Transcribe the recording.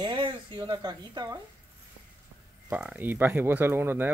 Y una cajita, ¿va? Y pa, y vos solo uno tenés.